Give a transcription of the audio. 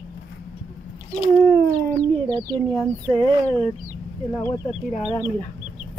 Ay, mira, tenían sed. El agua está tirada, mira.